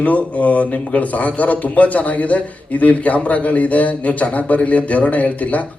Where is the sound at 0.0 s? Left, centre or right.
Left.